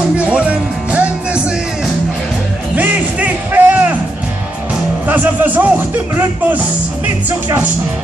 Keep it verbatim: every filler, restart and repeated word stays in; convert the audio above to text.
Wir wollen Hände sehen. Wichtig wäre, dass er versucht, im Rhythmus mitzuklatschen.